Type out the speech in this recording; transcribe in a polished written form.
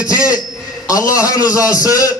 Allah'ın rızası.